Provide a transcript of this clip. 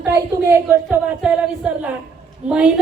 ताई, तुम्ही एक गोष्ट वाचायला विसरला. महिना.